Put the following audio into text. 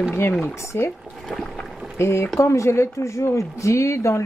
Bien mixer. Et comme je l'ai toujours dit, dans